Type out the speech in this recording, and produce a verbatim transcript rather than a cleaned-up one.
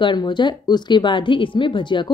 गर्म हो जाए उसके बाद ही इसमें भजिया को।